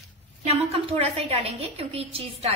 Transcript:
नमक हम थोड़ा सा ही डालेंगे क्योंकि चीज डाल।